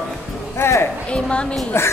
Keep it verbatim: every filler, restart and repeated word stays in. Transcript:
Hey. Hey, mommy.